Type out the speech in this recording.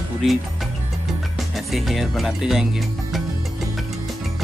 पूरी ऐसे हेयर बनाते जाएंगे।